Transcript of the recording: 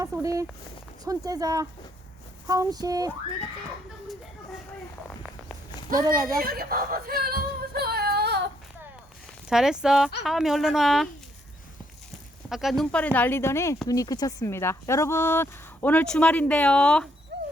우리 손 째자. 하음 씨. 내려가자. 여기 봐보세요. 너무 무서워요. 잘했어. 하음이 얼른 와. 아까 눈발이 날리더니 눈이 그쳤습니다. 여러분, 오늘 주말인데요.